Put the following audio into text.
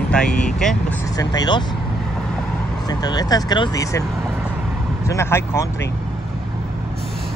¿Y qué? 62. 62. Esta es, creo, es diésel. Es una High Country.